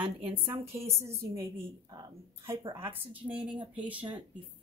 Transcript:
And in some cases, you may be hyperoxygenating a patient.